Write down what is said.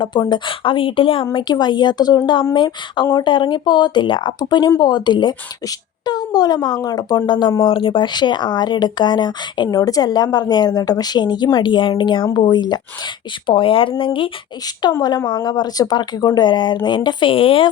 കിടപ്പുണ്ട്. ആ വീട്ടിലെ അമ്മയ്ക്ക് വയ്യാത്തത് കൊണ്ട് അമ്മയും അങ്ങോട്ട് ഇറങ്ങി പോകത്തില്ല, അപ്പൂപ്പനും പോകത്തില്ലേ. ഇഷ്ടം പോലെ മാങ്ങ കിടപ്പുണ്ടെന്ന് അമ്മ പറഞ്ഞു. പക്ഷേ ആരെടുക്കാനാ, എന്നോട് ചെല്ലാൻ പറഞ്ഞായിരുന്നു കേട്ടോ. പക്ഷേ എനിക്ക് മടിയായതുകൊണ്ട് ഞാൻ പോയില്ല. പോയായിരുന്നെങ്കിൽ ഇഷ്ടം പോലെ മാങ്ങ പറിച്ച് പറക്കിക്കൊണ്ട് വരാമായിരുന്നു. എന്റെ.